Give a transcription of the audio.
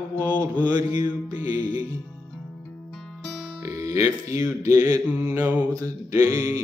Old would you be if you didn't know the day?